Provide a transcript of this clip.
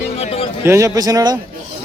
ఏం చెప్పేసినాడు?